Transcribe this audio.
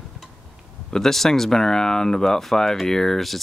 But this thing's been around about 5 years.